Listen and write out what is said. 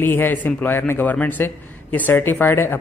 ली है इस एम्प्लॉयर ने गवर्नमेंट से, ये सर्टिफाइड है।